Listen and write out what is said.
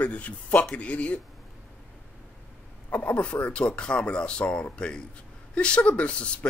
You fucking idiot. I'm referring to a comment I saw on the page. He should have been suspended.